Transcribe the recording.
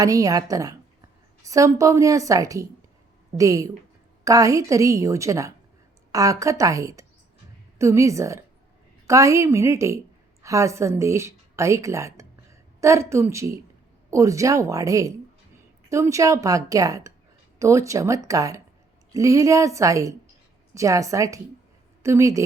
आणि यातना संपवण्यासाठी देव काहीतरी योजना आखत आहेत. तुम्ही जर काही मिनिटे हा संदेश ऐकलात तर तुमची ऊर्जा वाढेल. तुमच्या भाग्यात तो चमत्कार लिहिल्या जाईल ज्यासाठी तुम्ही.